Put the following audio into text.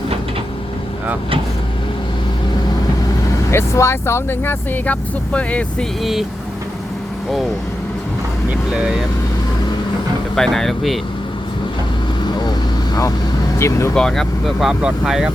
เอา SY 215C ครับ Super ACE โอ้ มิดเลยครับ จะไปไหนแล้วพี่ โอ้ เอาจิ้มดูก่อนครับ เพื่อความปลอดภัยครับ